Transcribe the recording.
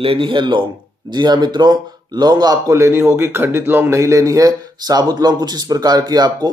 लेनी है लौंग। जी हाँ मित्रों, लौंग आपको लेनी होगी, खंडित लौंग नहीं लेनी है, साबुत लौंग कुछ इस प्रकार की आपको।